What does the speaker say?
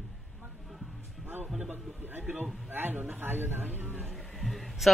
Mao pa na bagdok. Ay, pero ano, nakayo na ano na. So,